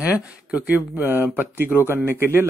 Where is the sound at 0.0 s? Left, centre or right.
Right.